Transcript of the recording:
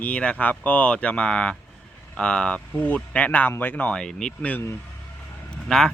นี้นะครับก็จะมา พูดแนะนำไว้หน่อยนิดนึง นะ